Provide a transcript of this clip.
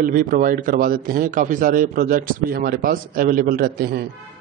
भी प्रोवाइड करवा देते हैं। काफ़ी सारे प्रोजेक्ट्स भी हमारे पास अवेलेबल रहते हैं।